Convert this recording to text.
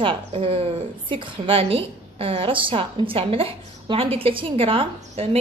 Sucre vanillé، رشه نتاع ملح، وعندي 30 غرام.